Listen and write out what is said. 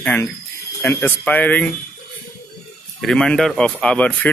And an inspiring reminder of our freedom.